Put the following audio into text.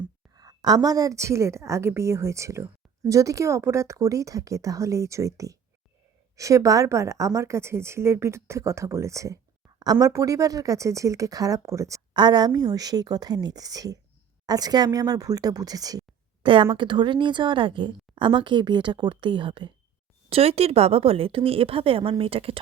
আমার আর ঝিলের আগে বিয়ে হয়েছিল। যদি কেউ অপরাধ করেই থাকে তাহলে এই চৈতি। সে বারবার আমার কাছে ঝিলের বিরুদ্ধে কথা বলেছে, আমার পরিবারের কাছে ঝিলকে খারাপ করেছে, আর আমিও সেই কথায় নেচেছি। আজকে আমি আমার ভুলটা বুঝেছি, তাই আমাকে ধরে নিয়ে যাওয়ার আগে আমাকে এই বিয়েটা করতেই হবে। চৈতির বাবা বলে, তুমি এভাবে আমার মেয়েটাকে